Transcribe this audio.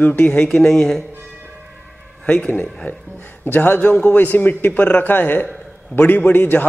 Beauty है कि नहीं है? है कि नहीं है? जहाजों को वैसी मिट्टी पर रखा है, बड़ी बड़ी जहाज।